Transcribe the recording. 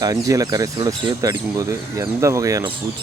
5 இலை கரைசலோடு சேர்த்து அடிக்கும்போது எந்த வகையான பூச்சி.